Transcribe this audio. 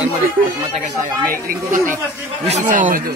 Mas matagal tayo. May linggo kasi. Mismo. Sabado.